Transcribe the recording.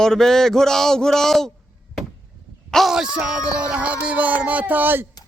করবে, ঘোরাও ঘোরাও, অসাধারণ হাবিবার মাথায়।